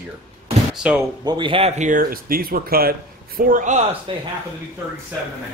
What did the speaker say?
So what we have here is these were cut. For us, they happen to be 37.5.